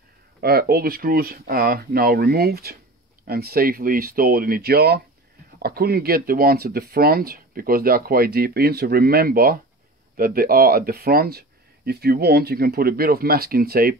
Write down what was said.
All the screws are now removed and safely stored in a jar. I couldn't get the ones at the front because they are quite deep in, so remember that they are at the front. If you want, you can put a bit of masking tape.